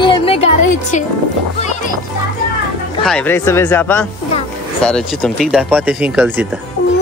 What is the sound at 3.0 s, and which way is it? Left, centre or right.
Speech, centre.